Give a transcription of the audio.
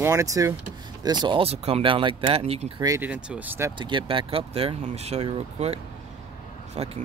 Wanted to, this will also come down like that, and you can create it into a step to get back up there. Let me show you real quick. If I can